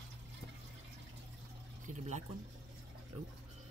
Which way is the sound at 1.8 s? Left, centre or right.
Right.